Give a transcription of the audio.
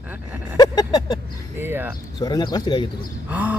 Iya. Suaranya keras juga gitu.